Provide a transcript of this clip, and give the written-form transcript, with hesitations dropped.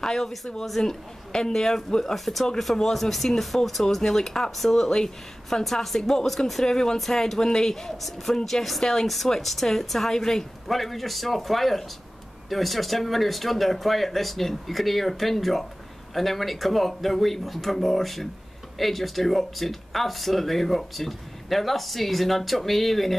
I obviously wasn't in there, our photographer was, and we've seen the photos and they look absolutely fantastic. What was going through everyone's head when Jeff Stelling switched to Highbury? Well, it was just so quiet. There was just everybody who stood there quiet listening. You could hear a pin drop. And then when it come up, the we won promotion. It just erupted, absolutely erupted. Now last season I took my hearing